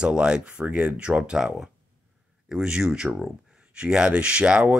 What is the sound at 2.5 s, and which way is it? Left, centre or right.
Speech, centre.